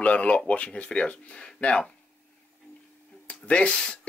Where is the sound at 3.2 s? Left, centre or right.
Left.